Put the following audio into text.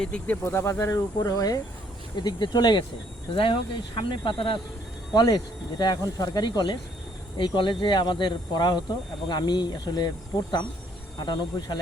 এদিক দিয়ে বোদাবাজারের উপর হয়ে এদিক দিয়ে চলে গেছে। তো যাই হোক, এই সামনে পাতারাজ কলেজ, যেটা এখন সরকারি কলেজ, এই কলেজে আমাদের পড়া হতো এবং আমি আসলে পড়তাম 98 সালে।